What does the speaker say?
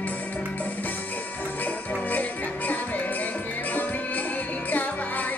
Se cascabel lleva mi caballo.